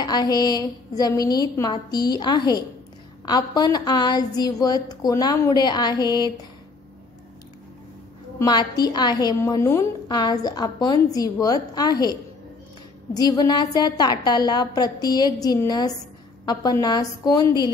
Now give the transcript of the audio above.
आहे? जमिनीत माती आहे. आपण आज जिवंत कोणामुळे आहेत? माती आहे म्हणून आज आपण जिवंत आहे. जीवनाच्या ताटाला प्रत्येक जिन्नस आपणास कोण दिले?